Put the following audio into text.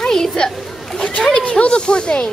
Guys, you're trying to kill the poor thing.